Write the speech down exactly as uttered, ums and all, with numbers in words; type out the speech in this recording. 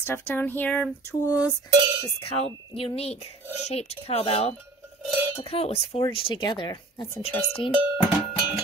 Stuff down here, tools, this cow unique shaped cowbell. Look how it was forged together. That's interesting.